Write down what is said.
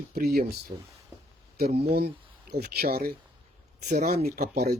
Підприємством Термон, Овчари, Цераміка.